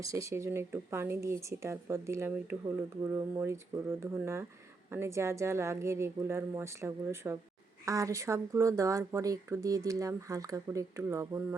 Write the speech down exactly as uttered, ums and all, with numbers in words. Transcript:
আসে সেজন্য একটু পানি দিয়েছি। তারপর দিলাম একটু হলুদ গুঁড়ো, মরিচ গুঁড়ো, ধনা, মানে যা যা লাগে রেগুলার মশলাগুলো সব। আর সবগুলো দেওয়ার পরে একটু দিয়ে দিলাম হালকা করে একটু লবণ।